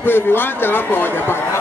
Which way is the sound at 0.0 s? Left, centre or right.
Left.